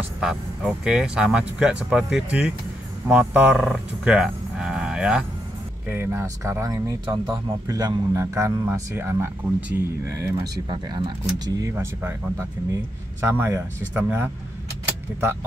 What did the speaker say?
Start. Oke, sama juga seperti di motor juga. Nah ya. Oke, nah sekarang ini contoh mobil yang menggunakan masih anak kunci. Nah, ya, masih pakai anak kunci, masih pakai kontak ini. Sama ya sistemnya, kita.